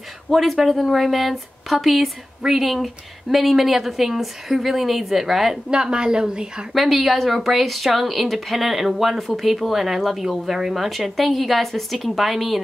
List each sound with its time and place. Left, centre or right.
0.3 s speech: centre
2.4 s speech: centre
2.7 s speech: centre
5.7 s a woman's voice: right
6.7 s speech: centre